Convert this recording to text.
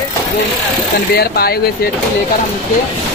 जो कन्वेयर पर आए हुए सेट को लेकर हम उसके।